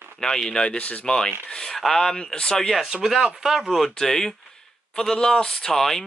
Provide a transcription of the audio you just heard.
Now you know this is mine. So yeah, so without further ado, for the last time,